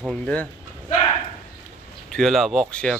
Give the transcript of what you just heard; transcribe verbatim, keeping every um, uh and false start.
Tuyalar boqishyapti.